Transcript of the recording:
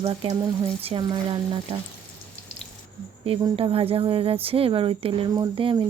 বা কেমন হয়েছে আমার রান্নাটা। বেগুনটা ভাজা হয়ে গেছে, এবার ওই তেলের মধ্যে আমি